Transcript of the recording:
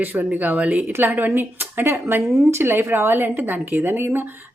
కావాలి, ఇట్లాంటివన్నీ. అంటే మంచి లైఫ్ రావాలి అంటే దానికి ఏదైనా.